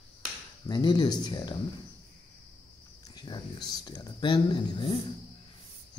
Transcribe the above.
Menelaus theorem. I should have used the other pen anyway.